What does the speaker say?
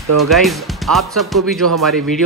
तो गाइज आप सबको भी जो हमारे वीडियो।